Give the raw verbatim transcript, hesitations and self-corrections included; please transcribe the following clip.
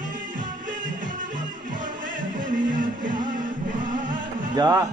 जा।